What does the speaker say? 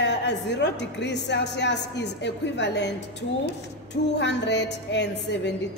0 degrees Celsius is equivalent to 273.